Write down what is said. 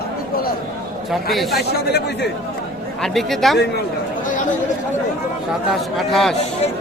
26। আর বিক্রির দাম 27, 28।